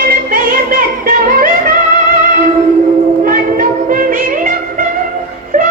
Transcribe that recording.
பெயர் பெற்ற முருகா, மண்ணுக்கும் விண்ணுக்கும்.